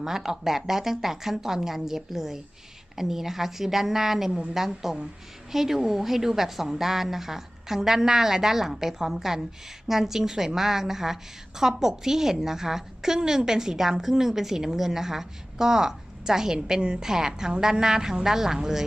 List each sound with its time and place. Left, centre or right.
0.0 s a woman's voice: centre